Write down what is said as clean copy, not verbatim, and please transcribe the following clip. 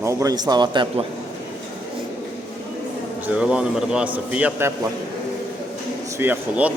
Знову Броніслава тепла. Джерело номер 2 Софія тепла. Софія холодна.